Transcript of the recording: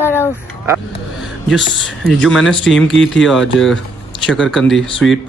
जो मैंने स्टीम की थी आज शकरकंदी, स्वीट।